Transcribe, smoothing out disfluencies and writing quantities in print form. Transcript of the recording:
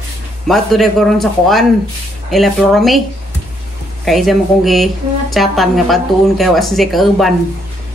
Mato de ko ron sa kuan ila Florami. Kay isa mo kong gi chatan nga patuon kay wa siya kauban.